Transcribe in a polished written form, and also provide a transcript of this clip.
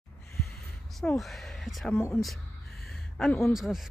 So, jetzt haben wir uns an unseres